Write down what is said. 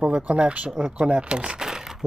Connectors.